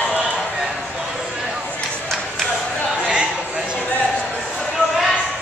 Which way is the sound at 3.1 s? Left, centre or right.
Right.